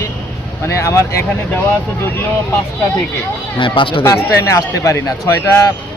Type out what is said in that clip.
মানে আমার এখানে দেওয়া আছে যদিও 5টা থেকে। হ্যাঁ, 5টা থেকে। 5টায় আমি আসতে পারি না, 6টা।